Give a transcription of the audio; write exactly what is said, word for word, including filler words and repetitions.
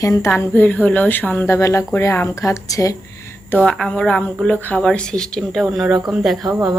তানভীর হলো সন্ধ্যাবেলা করে আম খাচ্ছে। তো আমার আমগুলো খাবার সিস্টেমটা অন্যরকম, দেখাও বাবা।